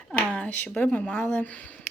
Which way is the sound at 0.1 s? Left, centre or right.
Left.